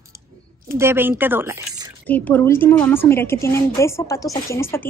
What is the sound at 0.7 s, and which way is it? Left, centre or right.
Speech, centre.